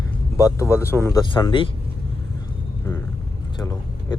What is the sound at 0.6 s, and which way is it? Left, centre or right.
Speech, centre.